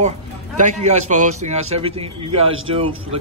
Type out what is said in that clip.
Thank you guys for hosting us. Everything you guys do for the